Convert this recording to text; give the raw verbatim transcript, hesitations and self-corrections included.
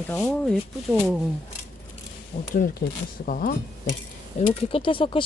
어, 예쁘죠? 어쩜 이렇게 예쁠 수가. 네, 이렇게 끝에서 끝.